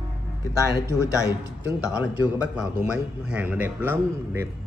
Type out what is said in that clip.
Cái tay nó chưa có chày, chứng tỏ là chưa có bắt vào tủ máy. Nó hàng nó đẹp lắm, đẹp.